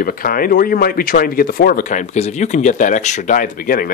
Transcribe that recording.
Of a kind, or you might be trying to get the 4 of a kind, because if you can get that extra die at the beginning,